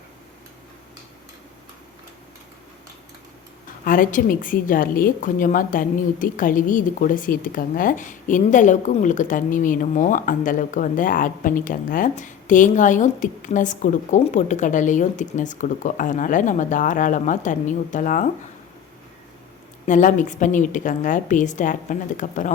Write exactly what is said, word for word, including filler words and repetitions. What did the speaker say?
அரைச்ச மிக்சி ஜார்லேயே கொஞ்சமாக தண்ணி ஊற்றி கழுவி இது கூட சேர்த்துக்கங்க. எந்த அளவுக்கு உங்களுக்கு தண்ணி வேணுமோ அந்த அளவுக்கு வந்து ஆட் பண்ணிக்கோங்க. தேங்காயும் திக்னஸ் கொடுக்கும், பொட்டுக்கடலையும் திக்னஸ் கொடுக்கும். அதனால் நம்ம தாராளமாக தண்ணி ஊற்றலாம். நல்லா மிக்ஸ் பண்ணி விட்டுக்கோங்க பேஸ்ட்டை ஆட் பண்ணதுக்கப்புறம்.